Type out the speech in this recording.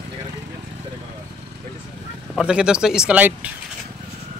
और देखिए दोस्तों इसका लाइट।